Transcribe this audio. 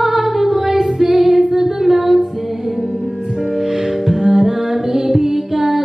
The voices of the mountains. Para mi.